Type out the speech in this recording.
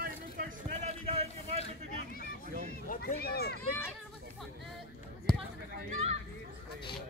Ihr müsst euch schneller wieder in die Räume bewegen.